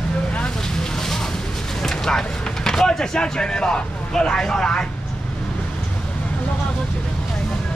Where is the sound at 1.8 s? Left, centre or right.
Centre.